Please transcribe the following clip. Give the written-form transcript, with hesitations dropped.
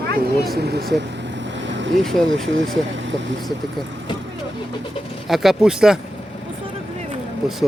По 80. І ще лишилася капуста така. А капуста? По 40 гривень. По 40.